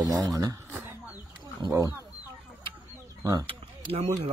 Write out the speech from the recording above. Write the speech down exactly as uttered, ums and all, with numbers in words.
ហ្មងណាបងប្អូន។ ណាមួយ។